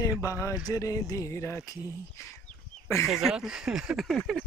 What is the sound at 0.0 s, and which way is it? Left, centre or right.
Speech, left.